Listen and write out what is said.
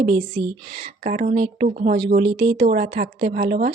বেশি, কারণ একটু ঘোঁচগলিতেই তো ওরা থাকতে ভালোবাসে।